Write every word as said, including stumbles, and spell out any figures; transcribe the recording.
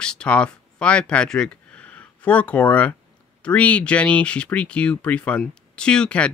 Toph, five Patrick, four Korra, three Jenny, she's pretty cute, pretty fun, two Cat.